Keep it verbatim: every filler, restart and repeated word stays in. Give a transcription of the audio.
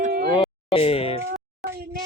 โอ้ย อีแม่